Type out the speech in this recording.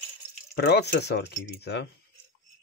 Procesorki widzę.